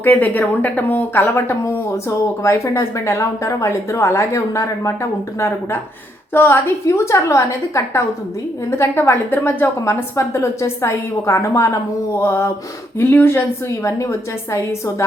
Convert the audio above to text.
ఒకే దగ్గర ఉండటము, కలవటము. సో ఒక wife and husband ఎలా ఉంటారో వాళ్ళిద్దరూ అలాగే ఉన్నారనమాట, ఉంటున్నారు కూడా. సో అది ఫ్యూచర్లో అనేది కట్ అవుతుంది. ఎందుకంటే వాళ్ళిద్దరి మధ్య ఒక మనస్పర్ధలు వచ్చేస్తాయి, ఒక అనుమానము, ఇల్యూజన్స్ ఇవన్నీ వచ్చేస్తాయి. సో